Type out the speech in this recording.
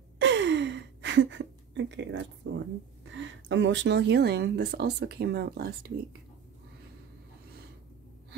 Okay, that's the one. Emotional healing. This also came out last week.